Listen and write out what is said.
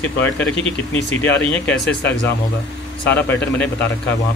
Provide कर रखी कि कितनी सीटें आ रही हैं, कैसे इसका एग्जाम होगा, सारा पैटर्न मैंने बता रखा है वहाँ।